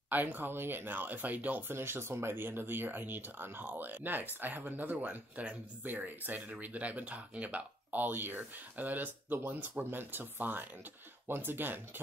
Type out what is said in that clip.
I'm calling it now. If I don't finish this one by the end of the year, I need to unhaul it. Next, I have another one that I'm very excited to read that I've been talking about all year, and that is The Ones We're Meant to Find. Once again,